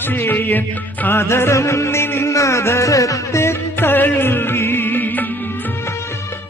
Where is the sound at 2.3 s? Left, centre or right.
Left.